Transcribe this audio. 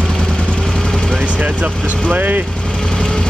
Nice heads-up display.